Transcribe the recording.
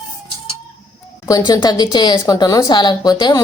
కొంచెం తగ్గించే వేసుకుంటాను, చాలకపోతే.